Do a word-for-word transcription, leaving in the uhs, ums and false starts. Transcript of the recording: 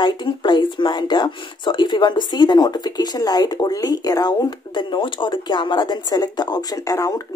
Lighting placement. So if you want to see the notification light only around the notch or the camera, then select the option around.